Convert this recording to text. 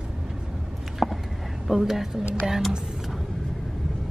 But we got some McDonald's.